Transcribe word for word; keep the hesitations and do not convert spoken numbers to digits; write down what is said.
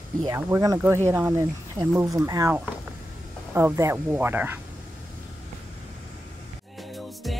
Yeah, we're gonna go ahead on and, and move them out of that water.